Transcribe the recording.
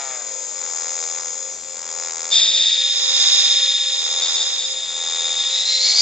(no speech)